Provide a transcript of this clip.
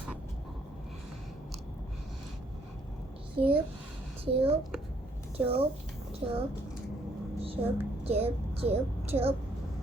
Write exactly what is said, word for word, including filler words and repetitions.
ชึบชึบชึบชึบชึบชึบชึบชึบ.